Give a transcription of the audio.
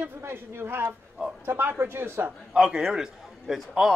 Information you have to my producer. Okay, here it is. It's